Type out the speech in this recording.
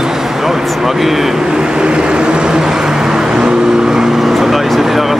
რა ვიცი, მაგი ცოტა ისეთი.